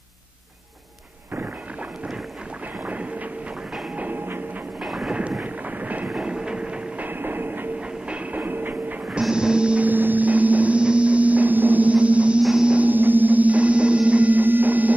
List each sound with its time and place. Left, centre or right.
2.8 s train: right
3.9 s music: right
4.8 s a sound: centre
5.4 s vehicle: right
6.0 s train: centre
7.1 s train: right
9.3 s music: centre
9.8 s a sound: right
12.4 s music: centre